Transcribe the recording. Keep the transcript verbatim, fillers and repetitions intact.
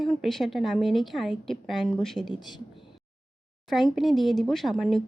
এখন প্রেশারটা নামিয়ে রেখে আরেকটি প্যান বসিয়ে দিচ্ছি। ফ্রাইং প্যানে দিয়ে দিব সামান্য।